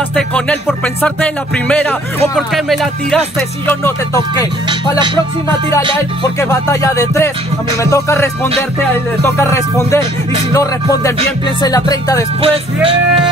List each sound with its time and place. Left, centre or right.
0.1 s music: centre
3.6 s speech: centre
4.6 s music: centre
6.4 s speech: centre
12.4 s music: centre